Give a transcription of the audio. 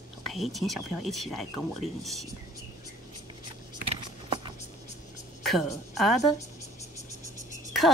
OK，请小朋友一起来跟我练习。K A B K。